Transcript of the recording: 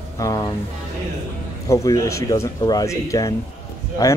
Hopefully the issue doesn't arise again. I am.